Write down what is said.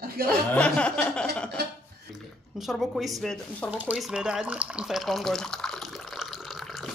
نشربو كويس بعد، نشربو كويس بعدا عاد نفيقو نقعدو.